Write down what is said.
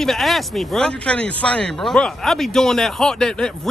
Even ask me, bro. Man, you can't even sing, bro. Bro, I be doing that hard, that.